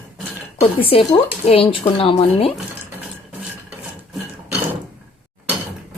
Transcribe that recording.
కొద్దిసేపు వేయించుకున్నాము అన్నీ.